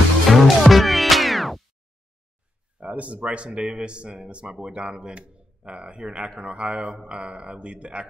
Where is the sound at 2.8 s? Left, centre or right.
Right.